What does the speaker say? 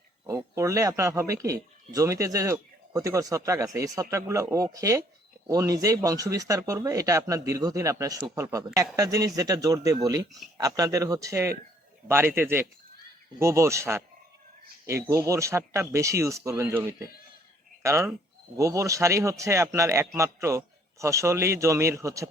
ও করলে আপনার হবে কি, জমিতে যে ক্ষতিকর ছত্রাক আছে এই ছত্রাকগুলো ও খেয়ে ও নিজেই বংশবিস্তার করবে। এটা আপনার দীর্ঘদিন আপনার সুফল পাবেন। একটা জিনিস যেটা জোর দিয়ে বলি আপনাদের, হচ্ছে বাড়িতে যে গোবর সার, এই গোবর সারটা বেশি ইউজ করবেন জমিতে, কারণ গোবর সারই হচ্ছে আপনার একমাত্র ফসলি জমির হচ্ছে।